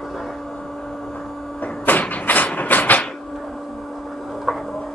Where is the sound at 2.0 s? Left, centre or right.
Left.